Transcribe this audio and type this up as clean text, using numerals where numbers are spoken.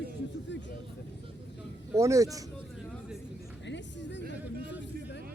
13.